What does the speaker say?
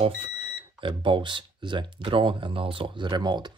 off both the drone and also the remote.